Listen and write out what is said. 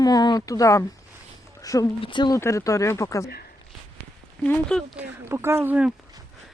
Туди, щоб цілу територію показати. Ну, тут показуємо.